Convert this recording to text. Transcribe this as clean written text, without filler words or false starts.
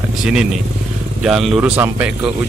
Di sini nih, jalan lurus sampai ke